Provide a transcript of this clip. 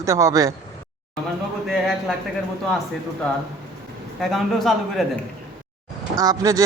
হবে। আমার নগদে 1 লাখ টাকার মতো আছে টোটাল, অ্যাকাউন্টও চালু করে দেন। আপনি।